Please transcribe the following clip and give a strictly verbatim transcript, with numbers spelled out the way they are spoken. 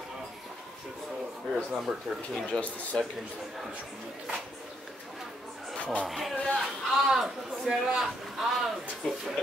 Here's number thirteen, just a second. Wow.